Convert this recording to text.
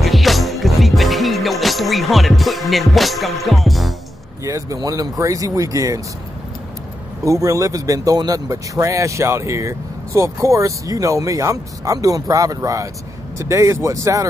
Shirt, cause even he know the 300 putting in work, I'm gone. Yeah, it's been one of them crazy weekends. Uber and Lyft has been throwing nothing but trash out here. So of course, you know me, I'm doing private rides. Today is what, Saturday?